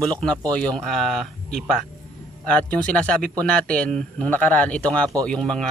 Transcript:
Bulok na po yung ipa. At yung sinasabi po natin nung nakaraan, ito nga po yung mga